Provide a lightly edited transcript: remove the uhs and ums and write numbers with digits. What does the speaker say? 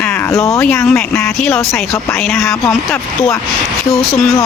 ล้อยางแม็กนาที่เราใส่เข้าไปนะคะ พร้อมกับตัวคิวซุ้มล้อ